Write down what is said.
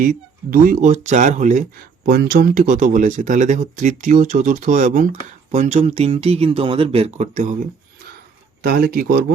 2 ও 4 হলে পঞ্চমটি কত বলেছে? তাহলে দেখো তৃতীয়, চতুর্থ এবং পঞ্চম তিনটি কিন্তু আমাদের বের করতে হবে। তাহলে কি করব?